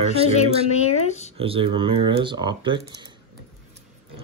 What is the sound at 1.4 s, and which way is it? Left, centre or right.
Speech, centre.